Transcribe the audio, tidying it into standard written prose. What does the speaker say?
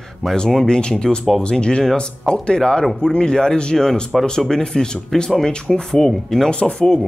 Mas um ambiente em que os povos indígenas alteraram por milhares de anos para o seu benefício, principalmente com fogo. E não só fogo,